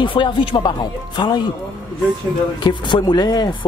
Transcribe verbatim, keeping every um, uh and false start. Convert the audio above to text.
Quem foi a vítima, Barrão? Fala aí. O jeitinho dela. Quem foi mulher? Foi...